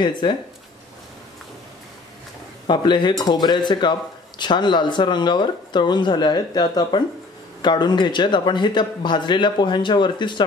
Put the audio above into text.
घ्यायचे. आपले हे खोबऱ्याचे काप छान लालसर रंगावर तळून झाले आहेत, ते आता आपण काढून घ्यायचे आहेत. आपण हे त्या भाजलेल्या पोह्यांच्या वरतीच.